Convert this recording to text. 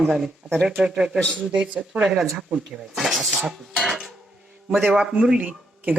झाले. आता रट रट रट शिजू द्यायचं. थोडं ह्याला झाकून ठेवायचं, असं झाकून ठेवायचं. मध्ये वाफ मुरली की.